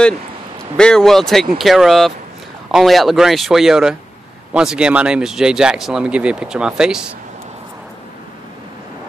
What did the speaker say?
Very well taken care of. Only at LaGrange Toyota. Once again, my name is Jay Jackson. Let me give you a picture of my face.